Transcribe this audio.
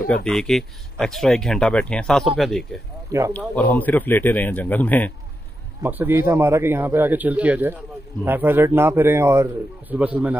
रुपया दे के एक्स्ट्रा एक घंटा बैठे हैं, 700 रुपया दे के, और हम सिर्फ लेटे रहे हैं जंगल में। मकसद यही था हमारा कि यहाँ पे आके चिल किया जाए, हैफेजर्ड ना फिरें और हसल बसल में ना।